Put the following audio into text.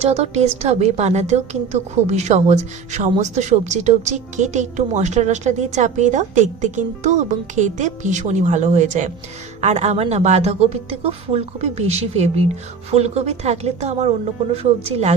যত টেস্ট হবে বানাতেও কিন্তু খুবই সহজ। সমস্ত সবজি টবজি কেটে একটু মশলা টশলা দিয়ে চাপিয়ে দাও, দেখতে কিন্তু এবং খেতে ভীষণই ভালো হয়ে যায়। আর আমার না বাঁধাকপির থেকেও ফুলকপি বেশি ফেভারিট। ফুলকপি থাকলে তো আমার অন্য কোনো সবজি লাগে।